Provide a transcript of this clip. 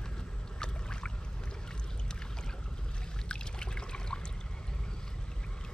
(no speech)